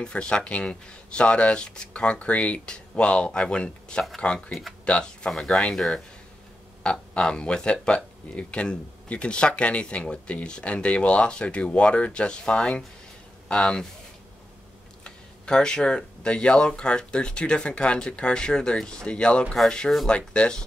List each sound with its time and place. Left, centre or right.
0.0 s speech: centre
6.8 s speech: centre
15.0 s speech: centre